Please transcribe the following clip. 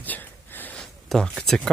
Так, це.